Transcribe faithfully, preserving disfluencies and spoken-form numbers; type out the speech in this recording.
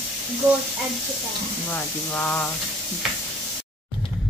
Goat and chicken. واہ جی واہ۔